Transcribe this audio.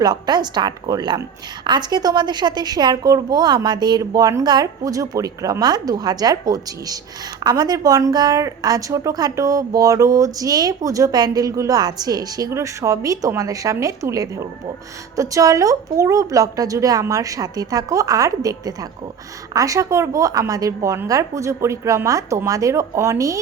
ব্লগটা স্টার্ট করলাম। আজকে তোমাদের সাথে শেয়ার করব আমাদের বনগাঁর পুজো পরিক্রমা 2025। আমাদের বনগাঁর ছোটোখাটো বড় যে পুজো প্যান্ডেলগুলো আছে সেগুলো সবই তোমাদের সামনে তুলে ধরবো। তো চলো পুরো ব্লগটা জুড়ে আমার সাথে থাকো আর দেখতে থাকো। আশা করব আমাদের বনগাঁর পুজো পরিক্রমা তোমাদেরও অনেক।